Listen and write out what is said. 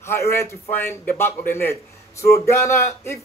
Where to find the back of the net. So Ghana, if